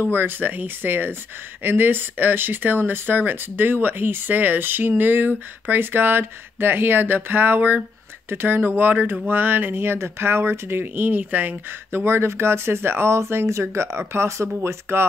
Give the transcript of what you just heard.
Words that he says. And this, she's telling the servants, do what he says. She knew, praise God, that he had the power to turn the water to wine, and he had the power to do anything. The word of God says that all things are possible with God.